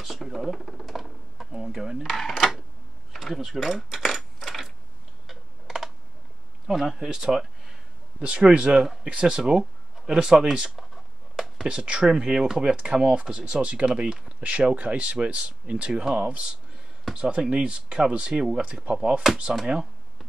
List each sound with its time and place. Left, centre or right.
0.0 s a sound: centre
1.5 s speech: centre
2.0 s speech: centre
3.1 s mechanisms: centre
5.2 s typing: centre
6.7 s speech: centre
8.5 s speech: right
11.3 s a sound: centre
11.6 s speech: centre
13.8 s speech: centre